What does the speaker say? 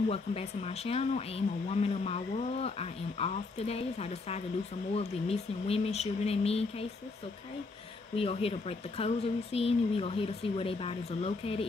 Welcome back to my channel. I am a woman of my world. I am off today, so I decided to do some more of the missing women, children, and men cases, okay? We are here to break the codes that we see, and we are here to see where their bodies are located.